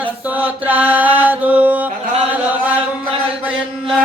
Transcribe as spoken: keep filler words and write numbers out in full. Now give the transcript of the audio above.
స్తోత్రాదు. కథాలోకాగం కల్పయన్.